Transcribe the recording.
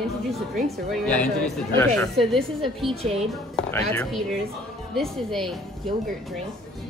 Introduce the drinks or what do you want? Yeah, introduce the drinks. Okay, so this is a Peachaide. Thank you. That's Peter's. This is a yogurt drink.